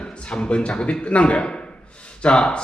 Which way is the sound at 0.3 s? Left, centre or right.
Left.